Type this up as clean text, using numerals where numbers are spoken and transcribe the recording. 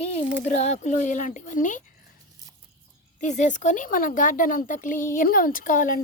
ముదురు ఆకులు ఇలాంటివన్నీ తీసేసుకొని మన గార్డెన్ అంతా క్లీన్గా ఉంచుకోవాలండి.